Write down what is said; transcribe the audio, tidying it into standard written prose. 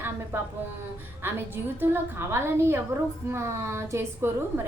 ఆమె పాపం ఆమె జీవితంలో కావాలని ఎవరు చేసుకోరు. మరి.